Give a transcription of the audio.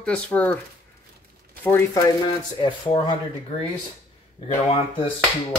This for 45 minutes at 400 degrees. You're going to want this to